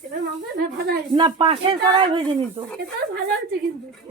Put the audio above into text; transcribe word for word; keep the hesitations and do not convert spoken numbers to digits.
এবার মাংস ভাজা হয়ে গেছে। না, পাশের কড়াই ভেজে নিত। এটা ভাজা হচ্ছে কিন্তু।